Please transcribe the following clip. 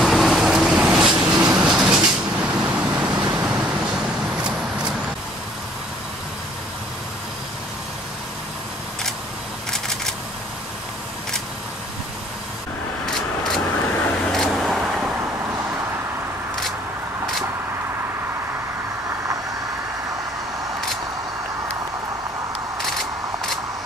(no speech)